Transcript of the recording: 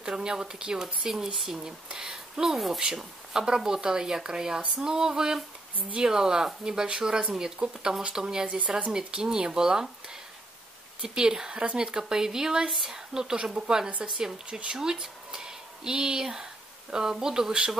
У меня вот такие вот синие-синие. Ну, в общем, обработала я края основы, сделала небольшую разметку, потому что у меня здесь разметки не было. Теперь разметка появилась, ну, тоже буквально совсем чуть-чуть. И буду вышивать.